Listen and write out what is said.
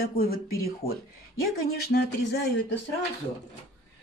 Такой вот переход. Я, конечно, отрезаю это сразу.